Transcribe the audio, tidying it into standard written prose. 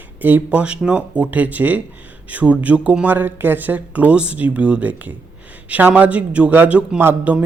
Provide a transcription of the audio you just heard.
এই প্রশ্ন উঠেছে সূর্যকুমারের ক্যাচের ক্লোজ রিভিউ দেখে। সামাজিক যোগাযোগ মাধ্যমে।